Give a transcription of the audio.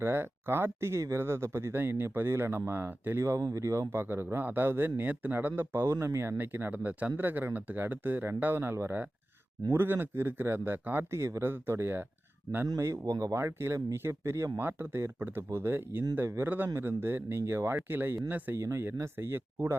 கார்த்திகை விரதத்தை பற்றி தான் இன்னைய பதிவில் நம்ம தெளிவாகவும் விரிவாகவும் பார்க்க இருக்கிறோம். அதாவது நேற்று நடந்த பௌர்ணமி அன்னைக்கு நடந்த சந்திர கிரகணத்துக்கு அடுத்து ரெண்டாவது நாள் வர முருகனுக்கு இருக்கிற அந்த கார்த்திகை விரதத்துடைய நன்மை உங்கள் வாழ்க்கையில் மிகப்பெரிய மாற்றத்தை ஏற்படுத்த போது. இந்த விரதம் இருந்து நீங்கள் வாழ்க்கையில் என்ன செய்யணும், என்ன செய்யக்கூடாது.